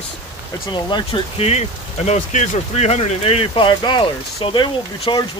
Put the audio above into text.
It's an electric key, and those keys are $385. So they will be charged.